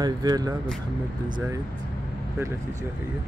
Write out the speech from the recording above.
هاي فيلا بمحمد بن زايد، فيلا تجارية.